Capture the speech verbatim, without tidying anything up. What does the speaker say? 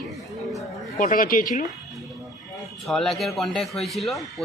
ক টাকা চেয়েছিল? ছ লাখের কন্ট্যাক্ট হয়েছিল।